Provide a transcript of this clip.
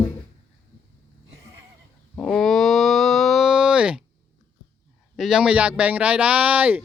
โอ้ย ยังไม่อยากแบ่งรายได้